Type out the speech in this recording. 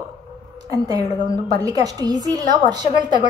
ಅಂತ ಹೇಳೋದು, ಒಂದು ಬರಲಿಕ್ಕೆ ಅಷ್ಟು ಈಸಿ ಇಲ್ಲ, ವರ್ಷಗಳು.